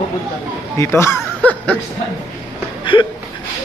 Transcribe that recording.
Dito?